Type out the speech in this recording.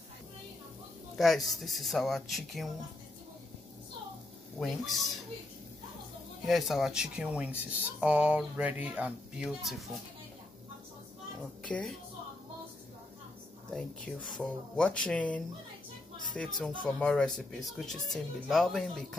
Guys, this is our chicken wings. Yes, our chicken wings is all ready and beautiful. Okay, thank you for watching. Stay tuned for more recipes. Gucci's team, be loving, be kind.